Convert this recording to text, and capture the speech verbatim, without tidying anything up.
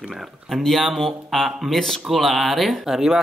Di merda. Andiamo a mescolare. Arriva.